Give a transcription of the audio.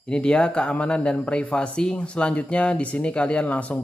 Ini dia keamanan dan privasi. Selanjutnya di sini kalian langsung